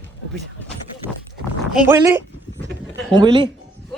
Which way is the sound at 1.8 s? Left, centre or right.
Centre.